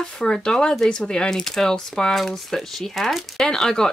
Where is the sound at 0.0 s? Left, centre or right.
Centre.